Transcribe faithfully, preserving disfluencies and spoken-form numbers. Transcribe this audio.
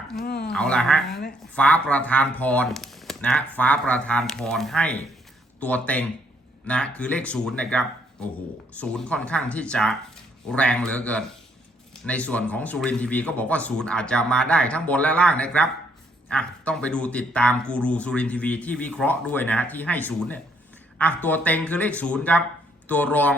เอาละฮะ ฟ้าประทานพรนะฟ้าประทานพรให้ตัวเต็งนะคือเลขศูนย์นะครับโอ้โหศูนย์ค่อนข้างที่จะแรงเหลือเกิน ในส่วนของสุรินทร์ทีวีก็บอกว่าศูนย์อาจจะมาได้ทั้งบนและล่างนะครับอ่ะต้องไปดูติดตามกูรูสุรินทร์ทีวีที่วิเคราะห์ด้วยนะฮะที่ให้ศูนย์เนี่ย อ่ะตัวเต็งคือเลขศูนย์ครับ ตัวรอง